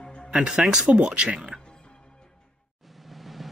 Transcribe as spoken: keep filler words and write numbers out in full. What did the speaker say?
and thanks for watching.